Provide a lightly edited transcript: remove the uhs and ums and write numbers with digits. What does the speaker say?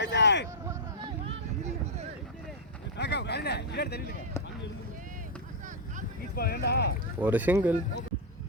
ஒரு சிங்கிள்.